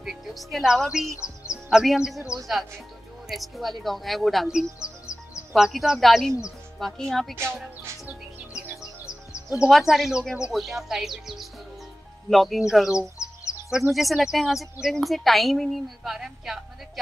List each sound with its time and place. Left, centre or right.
0.0 s speech: centre
4.8 s music: left
5.5 s speech: centre
9.5 s speech: centre